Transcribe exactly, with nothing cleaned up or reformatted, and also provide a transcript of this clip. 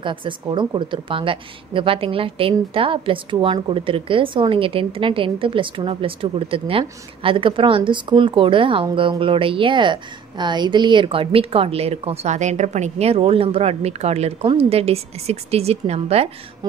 Access கோடும் கொடுத்துருப்பாங்க. இங்கே பார்த்தீங்களா, டென்த்தா ப்ளஸ் டூவான்னு கொடுத்துருக்கு. ஸோ நீங்கள் டென்த்துனா டென்த்து, ப்ளஸ் டூனா ப்ளஸ் டூ கொடுத்துக்குங்க. அதுக்கப்புறம் வந்து ஸ்கூல் கோடு அவங்க உங்களுடைய இதுலேயே இருக்கும், அட்மிட் கார்டில் இருக்கும். ஸோ அதை என்டர் பண்ணிக்கங்க. ரோல் நம்பரும் அட்மிட் கார்டில் இருக்கும். இந்த டிஸ் six digit number.